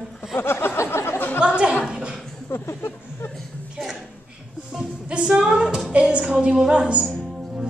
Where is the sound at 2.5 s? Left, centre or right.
Left.